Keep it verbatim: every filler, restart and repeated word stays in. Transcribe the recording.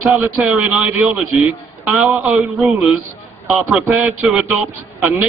Totalitarian ideology, our own rulers are prepared to adopt a